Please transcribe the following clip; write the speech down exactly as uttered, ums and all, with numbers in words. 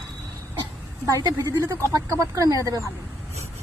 বাড়িতে ভেজে দিলে তো কপাট কপাট করে মেরে দেবে ভালো।